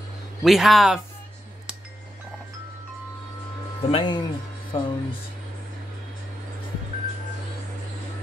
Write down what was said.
We have the main phones.